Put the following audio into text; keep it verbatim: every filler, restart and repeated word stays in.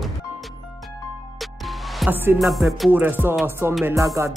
अस्सी नब्बे पूरे सौ सौ में लगा।